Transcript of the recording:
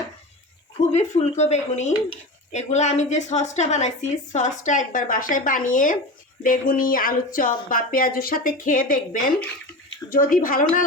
খুবই ফুলকো বেগুনি। এগুলো আমি যে সসটা বানাইছি, সসটা একবার বাসায় বানিয়ে বেগুনি, আলুর চপ বা পেঁয়াজুর সাথে খেয়ে দেখবেন। যদি ভালো না।